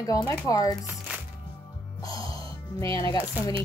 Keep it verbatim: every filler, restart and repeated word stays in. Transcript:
Go on my cards. Oh, man, I got so many.